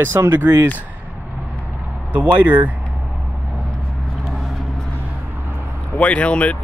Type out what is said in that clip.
By some degrees, the white helmet.